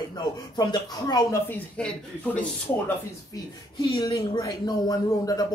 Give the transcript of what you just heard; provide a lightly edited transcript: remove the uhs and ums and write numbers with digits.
Now, from the crown of his head to the sole of his feet. Healing right now and round about.